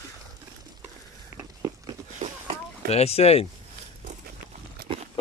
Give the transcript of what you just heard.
Әйсәйн.